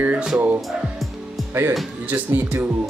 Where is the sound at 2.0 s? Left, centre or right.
Right.